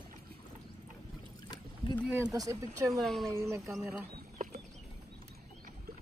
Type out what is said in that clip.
Video yan, tapos i-picture mo lang na yung may camera.